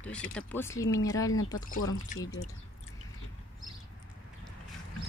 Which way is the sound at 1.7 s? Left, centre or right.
Left.